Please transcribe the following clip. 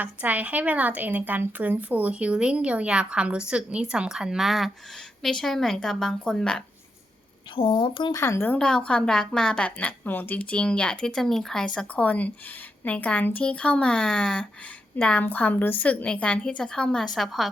ใจให้เวลาตัวเองในการฟื้นฟู healing เยียวยาความรู้สึกนี่สำคัญมาก ไม่ใช่เหมือนกับบางคนแบบ โหเพิ่งผ่านเรื่องราวความรักมาแบบหนักหน่วงจริงๆ อยากที่จะมีใครสักคน ในการที่เข้ามา ดามความรู้สึกในการที่จะเข้ามา support.